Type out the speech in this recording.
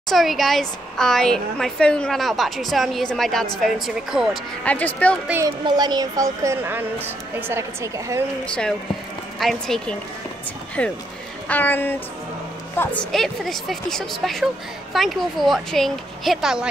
Sorry guys, my phone ran out of battery, so I'm using my dad's phone to record. I've just built the Millennium Falcon and they said I could take it home, so I'm taking it home. And that's it for this 50 sub special. Thank you all for watching. Hit that like.